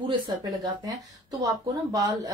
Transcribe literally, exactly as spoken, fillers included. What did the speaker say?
पूरे सर पे लगाते हैं तो वो आपको ना बाल।